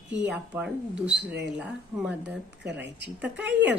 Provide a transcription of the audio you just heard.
की आपण दुसऱ्याला मदत करायची. तर काही.